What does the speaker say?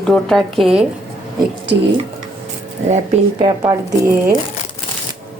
ডোটাকে একটি wrapping paper দিয়ে।